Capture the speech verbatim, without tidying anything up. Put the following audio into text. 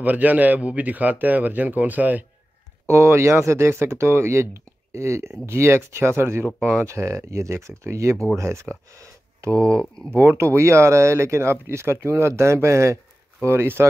Version है वो भी दिखाते हैं, वर्जन कौन सा है। और यहाँ से देख सकते हो ये जी एक्स छियासठ ज़ीरो पाँच है, ये देख सकते हो, ये बोर्ड है इसका। तो बोर्ड तो वही आ रहा है, लेकिन अब इसका चूना दाएँ बाएँ है और इस तरह।